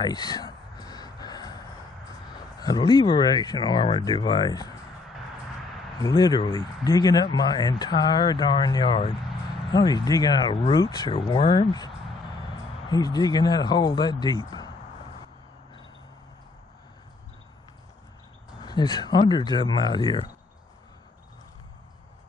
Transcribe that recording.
A lever action armor device. Literally digging up my entire darn yard. I don't know if he's digging out roots or worms. He's digging that hole that deep. There's hundreds of them out here.